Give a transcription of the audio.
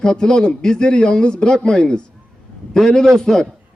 Katılalım. Bizleri yalnız bırakmayınız. Değerli dostlar,